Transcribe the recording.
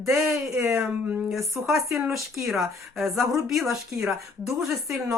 Де суха сильно шкіра, загрубіла шкіра, дуже сильно.